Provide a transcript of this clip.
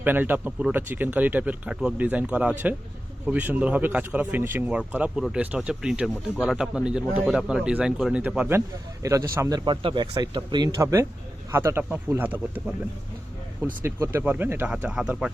প্যানেলটা আপনার পুরোটা চিকেন কারি টাইপের কাটওয়ার্ক ডিজাইন করা আছে, খুবই সুন্দরভাবে কাজ করা, ফিনিশিং ওয়ার্ক করা। পুরো ড্রেসটা হচ্ছে প্রিন্টের মধ্যে। গলাটা আপনার নিজের মতো করে আপনারা ডিজাইন করে নিতে পারবেন। এটা হচ্ছে সামনের পার্টটা, ব্যাক সাইডটা প্রিন্ট হবে। হাতাটা আপনার ফুল হাতা করতে পারবেন, ফুল স্লিভ করতে পারবেন। এটা হাতার পার্ট।